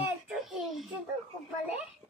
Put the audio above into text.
একটু তো কপালে।